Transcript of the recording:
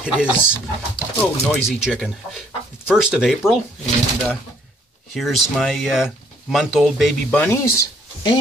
It is, oh, noisy chicken. 1st of April, and here's my month-old baby bunnies.